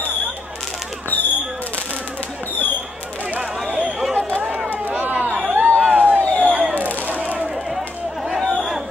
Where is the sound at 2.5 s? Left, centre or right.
Left.